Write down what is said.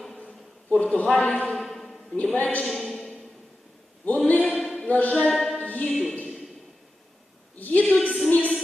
В Португалії, в Німеччині. Вони, на жаль, їдуть. Їдуть з міста.